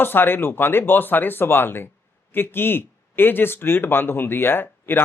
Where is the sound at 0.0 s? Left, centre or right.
Left.